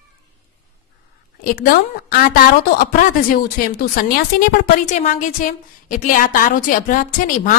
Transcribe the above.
એકદમ આ તારો તો અપરાધ જેવું છે એમ, તું સંન્યાસીને પણ પરિચય માંગે છે એમ, એટલે આ તારો જે અપરાધ છે ને એ માફ.